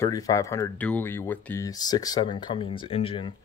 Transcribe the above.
3500 dually with the 6.7 Cummins engine.